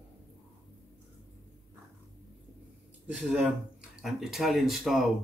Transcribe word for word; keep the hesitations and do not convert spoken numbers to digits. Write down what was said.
This is a, an Italian style.